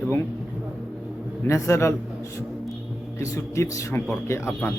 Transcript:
এবং ন্যাচারাল কিছু টিপস সম্পর্কে আপনাদের।